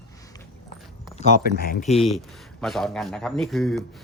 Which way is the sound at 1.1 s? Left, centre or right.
Left.